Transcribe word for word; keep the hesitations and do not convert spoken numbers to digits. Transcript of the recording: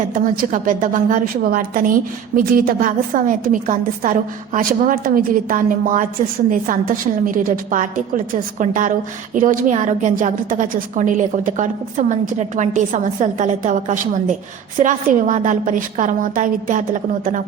ఎంత మంచిగా పెద్ద బంగారు శుభవార్తని మీ జీవిత భాగస్వామి అయితే మీకు అందిస్తారు. ఆ శుభవార్త మీ జీవితాన్ని మార్చేస్తుంది. సంతోషంలో మీరు ఈరోజు పార్టీ కూడా చేసుకుంటారు. ఈరోజు మీ ఆరోగ్యం జాగ్రత్తగా చూసుకోండి, లేకపోతే కడుపుకు సంబంధించినటువంటి సమస్యలు తలెత్తే అవకాశం ఉంది. స్థిరాస్తి వివాదాలు పరిష్కారం అవుతాయి. విద్యార్థులకు నూతన.